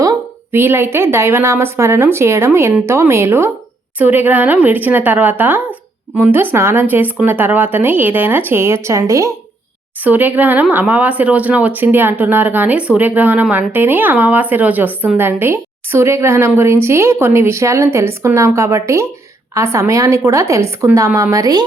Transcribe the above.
వీలైతే దైవనామ స్మరణం చేయడం ఎంతో మేలు. సూర్యగ్రహణం విడిచిన తర్వాత ముందు స్నానం చేసుకున్న తర్వాతనే ఏదైనా చేయొచ్చండి. సూర్యగ్రహణం అమావాస్య రోజున వచ్చింది అంటున్నారు, కానీ సూర్యగ్రహణం అంటేనే అమావాస్య రోజు వస్తుందండి. సూర్యగ్రహణం గురించి కొన్ని విషయాలను తెలుసుకున్నాం కాబట్టి ఆ సమయాన్ని కూడా తెలుసుకుందామా మరి.